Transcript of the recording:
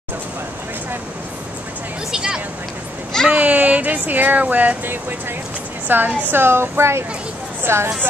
Maid is here with sun so bright, sun.